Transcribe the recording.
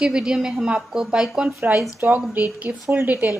के वीडियो में हम आपको बाइकॉन fries dog breed की फुल डिटेल।